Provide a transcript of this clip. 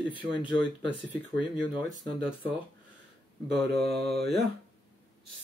If you enjoyed Pacific Rim, you know it's not that far. But yeah.